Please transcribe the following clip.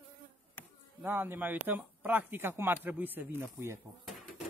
Da, ne mai uităm. Practic acum ar trebui să vină puietul.